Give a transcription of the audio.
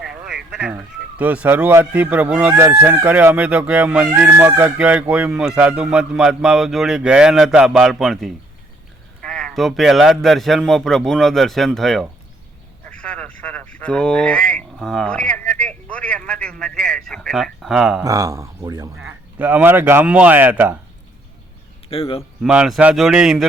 હોય, બરાબર છે. તો શરૂઆતથી પ્રભુનો દર્શન કર્યો. અમે તો કે મંદિરમાં કે ક્યાંય કોઈ સાધુ મત મહાત્માઓ જોડે ગયા નહોતા બાળપણથી. તો પહેલા જ દર્શનમાં પ્રભુનો દર્શન થયો. સરસ સરસ. તો હા. બોરિયા મહાદેવમાં જ્યાં છે પેલા. હા. હા, બોરિયામાં. તો અમારા ગામમાં આવ્યા હતા. કયું ગામ? માણસા જોડે. ઇન્દ્ર.